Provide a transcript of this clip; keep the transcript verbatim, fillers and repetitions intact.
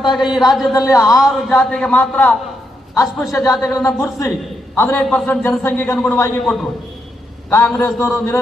ಈ ರಾಜ್ಯದಲ್ಲಿ ಆರು ಜಾತಿಗೆ ಮಾತ್ರ ಅಸ್ಪೃಶ್ಯ ಜಾತಿಗಳನ್ನ ಗುರುತಿಸಿ ಹದಿನೈದು ಪರ್ಸೆಂಟ್ ಜನಸಂಖ್ಯೆಗೆ ಅನುಗುಣವಾಗಿ ಕೊಟ್ಟರು. ಕಾಂಗ್ರೆಸ್ನವರು.